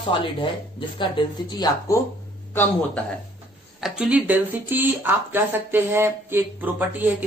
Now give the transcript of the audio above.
Solid है जिसका density आपको कम होता है। एक्चुअली डेंसिटी आप कह सकते हैं कि एक प्रॉपर्टी है।